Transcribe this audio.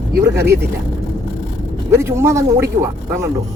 ഇവർക്കറിയത്തില്ല. ഇവർ ചുമ്മാ അങ്ങ് ഓടിക്കുക. കാണുന്നുണ്ടോ?